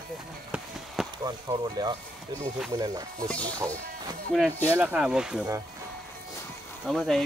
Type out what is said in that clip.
ก่อนเข้ารถแล้ว คือลุงเฮ็ดมื้อนั้นน่ะ มื้อสีเขา มื้อนั้นเสียราคาบ่เกือบ นะ เอามาใส่